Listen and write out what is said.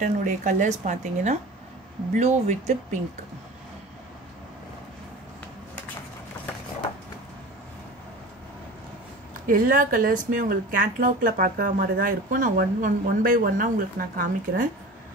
பேட்டர்னுடைய colours பார்த்தீங்கன்னா blue with pink. எல்லா கலர்ஸுமே உங்களுக்கு கேட்லாகில் பார்க்குற மாதிரி தான் இருக்கும். நான் ஒன் பை ஒன்னாக உங்களுக்கு நான் காமிக்கிறேன்.